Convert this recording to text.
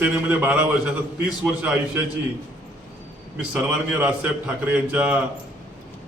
सेनेमध्ये 12 वर्षाचं 30 वर्ष आयुष्याची मी सन्माननीय राजसाहेब ठाकरे यांच्या.